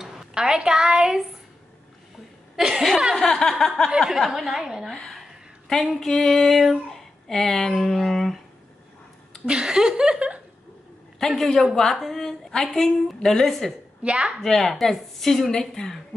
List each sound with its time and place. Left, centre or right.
0.3 s speech: centre
2.5 s speech: centre
3.2 s a sound: centre
3.5 s speech: centre
4.3 s speech: centre
5.7 s a sound: centre
9.5 s speech: centre
11.1 s a man's voice: centre
11.7 s a sound: centre
14.0 s a woman's voice: right
14.4 s speech: centre